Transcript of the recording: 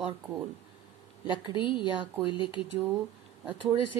Or coal. लकड़ी या कोयले के जो थोड़े से।